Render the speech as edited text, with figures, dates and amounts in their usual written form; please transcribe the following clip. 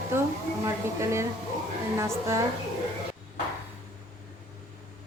তো আমার বিকালের নাস্তা।